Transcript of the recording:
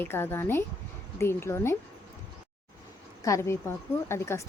కాగానే దీంట్లోనే కరివేపాకు, అది కాస్త.